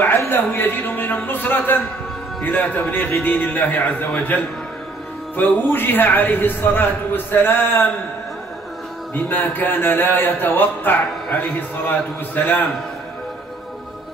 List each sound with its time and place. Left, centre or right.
0.2 s speech: left
9.1 s speech: left